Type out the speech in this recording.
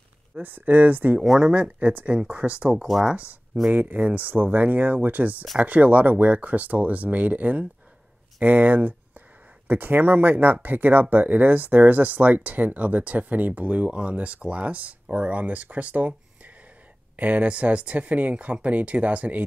This is the ornament. It's in crystal glass, made in Slovenia, which is actually a lot of where crystal is made in. And the camera might not pick it up, but there is a slight tint of the Tiffany blue on this glass, or on this crystal. And it says Tiffany & Company 2018.